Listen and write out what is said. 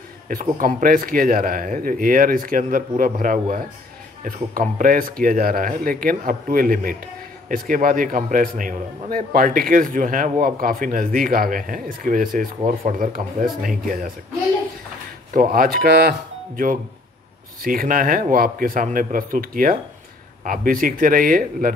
इसको कंप्रेस किया जा रहा है, जो एयर इसके अंदर पूरा भरा हुआ है इसको कंप्रेस किया जा रहा है, लेकिन up to A limit. इसके बाद ये कंप्रेस नहीं हो रहा, माने पार्टिकल्स जो हैं वो अब काफ़ी नज़दीक आ गए हैं, इसकी वजह से इसको और फर्दर कंप्रेस नहीं किया जा सकता। तो आज का जो सीखना है वो आपके सामने प्रस्तुत किया, आप भी सीखते रहिए।